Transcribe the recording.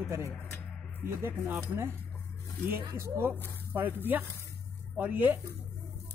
करेगा। ये देखना आपने, ये इसको पलट दिया और ये।